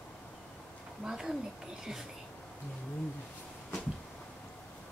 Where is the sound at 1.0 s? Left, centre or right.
Centre.